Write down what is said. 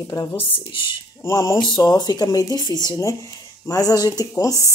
Para vocês. Uma mão só fica meio difícil, né? Mas a gente consegue.